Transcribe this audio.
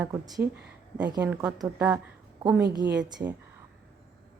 করছি। দেখেন কতটা কমে গিয়েছে।